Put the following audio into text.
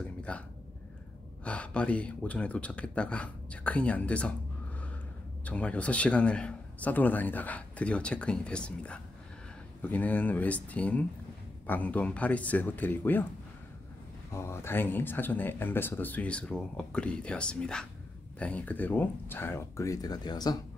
입니다. 파리 오전에 도착했다가 체크인이 안 돼서 정말 6시간을 싸돌아다니다가 드디어 체크인이 됐습니다. 여기는 웨스틴 방돔 파리스 호텔이고요. 다행히 사전에 앰베서더 스윗으로 업그레이드 되었습니다. 다행히 그대로 잘 업그레이드가 되어서.